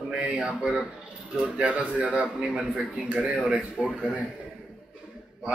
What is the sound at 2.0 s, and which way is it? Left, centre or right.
Speech, right.